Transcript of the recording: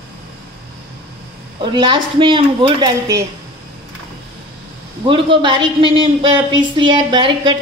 और लास्ट में हम गुड़ डालते हैं। गुड़ को बारीक मैंने पीस लिया, बारीक कट।